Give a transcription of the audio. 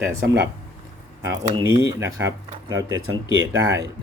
แต่สำหรับ องค์นี้นะครับเราจะสังเกตได้